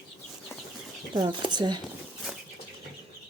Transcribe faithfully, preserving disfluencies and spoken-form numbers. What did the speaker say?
Так, це.